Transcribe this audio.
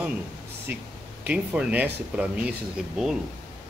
Se quem fornece para mim esses rebolos.